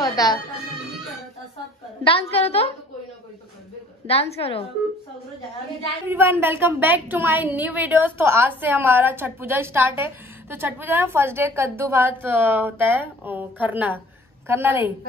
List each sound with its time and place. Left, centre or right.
0.0 s music: centre
2.0 s a woman's voice: left
4.1 s a woman's voice: left
6.0 s a woman's voice: centre